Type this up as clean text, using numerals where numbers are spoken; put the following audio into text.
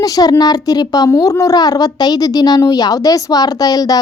ಶರಣಾರ್ಥಿರಿಪ್ಪ, 365 ದಿನನೂ ಯಾವುದೇ ಸ್ವಾರ್ಥ ಇಲ್ದ.